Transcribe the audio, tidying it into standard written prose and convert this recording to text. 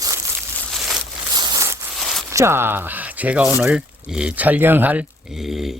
자, 제가 오늘 촬영할 이